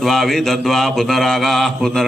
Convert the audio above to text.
द्वा विदन्द्वा पुनरागाः.